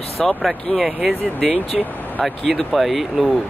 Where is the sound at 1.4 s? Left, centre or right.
Right.